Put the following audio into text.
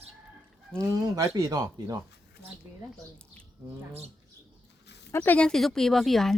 หลายปีเนาะปีเนาะ หลายปีแล้วตัวนี้ มันเป็นจังซี่ทุกปีบ่พี่หวาน?